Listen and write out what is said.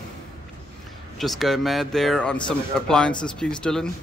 Just go mad there on some appliances, please, Dylan.